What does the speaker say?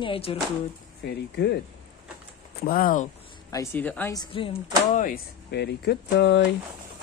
Miniature food, very good. Wow, I see the ice cream toys, very good toy.